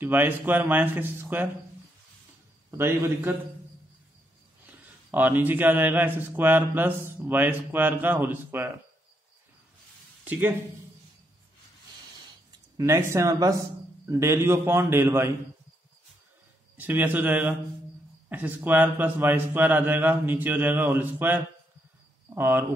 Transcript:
कि Y square minus x square, बताइए कोई दिक्कत। और नीचे क्या आ जाएगा, x square plus y square का होल स्क्वायर, ठीक है। नेक्स्ट है हमारे पास del u upon del y, इसमें भी ऐसे हो जाएगा, x square plus y square आ जाएगा, नीचे हो जाएगा होल स्क्वायर और।